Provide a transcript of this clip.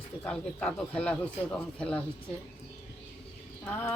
কালকে কাদো খেলা হয়েছে, রং খেলা হচ্ছে।